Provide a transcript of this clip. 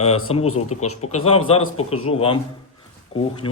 Санвузол також показав. Зараз покажу вам кухню.